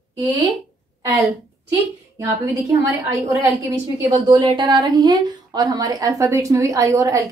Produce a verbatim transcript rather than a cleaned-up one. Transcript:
के, एल, ठीक। यहाँ पे भी देखिए हमारे आई और एल के बीच में केवल दो लेटर आ रहे हैं और हमारे अल्फाबेट्स में भी आई और एल।